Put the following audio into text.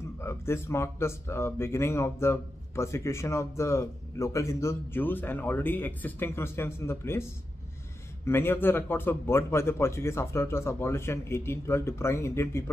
This marked the beginning of the persecution of the local Hindus, Jews, and already existing Christians in the place. Many of the records were burnt by the Portuguese after it was abolished in 1812, depriving Indian people.